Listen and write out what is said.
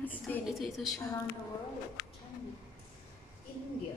Ito siya. Around the world. China. India.